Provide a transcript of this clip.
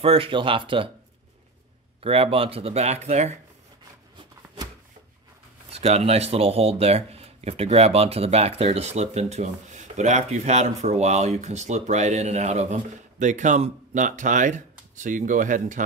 First, you'll have to grab onto the back there. It's got a nice little hold there. You have to grab onto the back there to slip into them. But after you've had them for a while, you can slip right in and out of them. They come not tied, so you can go ahead and tie.